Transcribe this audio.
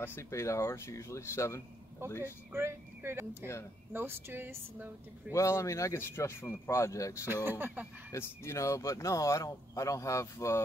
I sleep 8 hours usually, 7 at least. Great, great. Okay. Yeah. No stress, no depression. Well, I mean, I get stressed from the project, so it's, but no, I don't have.